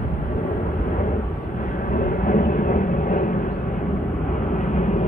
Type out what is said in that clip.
(no speech)